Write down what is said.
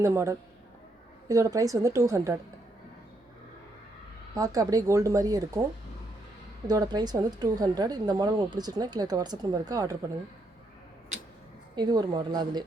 இந்த மாடல் இதோட ப்ரைஸ் வந்து 200. பார்க்க அப்படியே கோல்டு மாதிரியே இருக்கும். இதோட ப்ரைஸ் வந்து 200. இந்த மாடல் உங்களுக்கு பிடிச்சிருக்குன்னா கீழே இருக்க வாட்ஸ்அப் நம்பருக்கு ஆர்டர் பண்ணுங்கள். இது ஒரு மாடல். அதிலே.